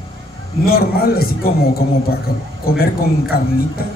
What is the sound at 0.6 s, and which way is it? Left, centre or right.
Speech, left.